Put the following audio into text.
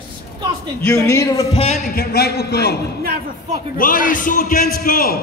Disgusting. You need to repent and get right with God. I would never fucking repent. Why are you so against God?